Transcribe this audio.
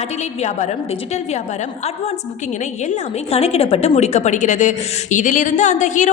Satellite வியாபாரம், digital வியாபாரம், advance booking என எல்லாமே கணக்கிடப்பட்டு முடிக்கப்படுகிறது. இதிலிருந்து அந்த ஹீரோ.